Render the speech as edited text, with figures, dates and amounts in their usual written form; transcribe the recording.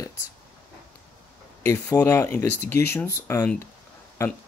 A further investigations and an